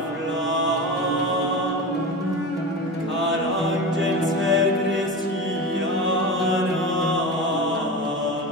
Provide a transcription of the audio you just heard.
Car angels ver Christiana.